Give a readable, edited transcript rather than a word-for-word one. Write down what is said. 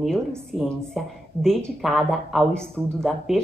Neurociência dedicada ao estudo da